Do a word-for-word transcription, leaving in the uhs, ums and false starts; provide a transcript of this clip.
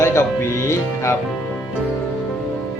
ช้กับหวีนะครับ